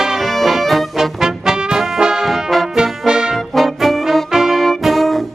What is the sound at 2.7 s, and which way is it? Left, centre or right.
Music, centre.